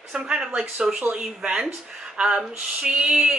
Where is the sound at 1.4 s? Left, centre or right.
Right.